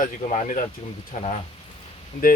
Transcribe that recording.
지금 안에다 지금 넣잖아. 근데.